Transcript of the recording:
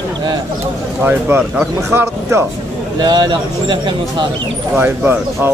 الله يبارك. راك من خارط انت؟ لا لا، ولا كان من خارط. الله يبارك.